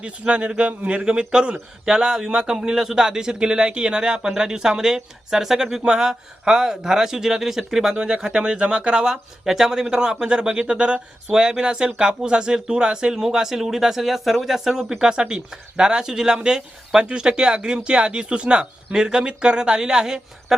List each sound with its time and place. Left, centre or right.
0.0 s speech: right